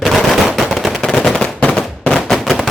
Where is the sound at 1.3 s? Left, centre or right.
Left.